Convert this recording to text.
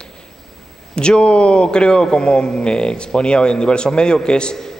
Yo creo, como me exponía hoy en diversos medios, que es